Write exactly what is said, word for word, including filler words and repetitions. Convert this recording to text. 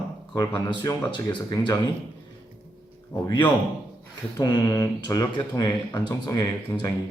그걸 받는 수용가 측에서 굉장히 어, 위험, 계통, 전력 계통의 안정성에 굉장히.